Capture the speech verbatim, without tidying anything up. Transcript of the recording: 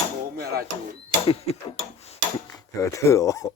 โมเมื่อราจู เธอเธอ